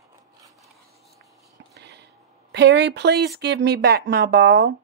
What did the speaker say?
Perry, please give me back my ball.